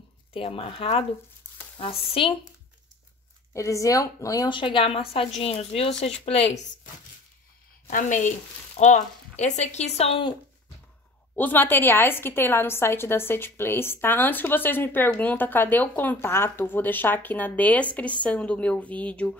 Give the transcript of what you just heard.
Ter amarrado assim, eles não iam chegar amassadinhos, viu, City Place? Amei. Ó, esse aqui são os materiais que tem lá no site da City Place, tá? Antes que vocês me perguntem cadê o contato, vou deixar aqui na descrição do meu vídeo.